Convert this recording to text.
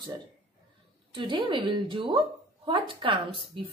Today we will do what comes before.